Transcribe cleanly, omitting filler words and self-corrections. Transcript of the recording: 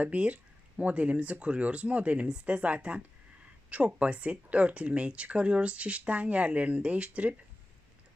Bir modelimizi kuruyoruz. Modelimiz de zaten çok basit. 4 ilmeği çıkarıyoruz şişten, yerlerini değiştirip.